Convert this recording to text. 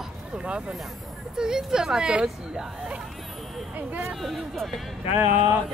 为什么它会分两个？陈星辰把折起来。哎，你看陈星辰。加油！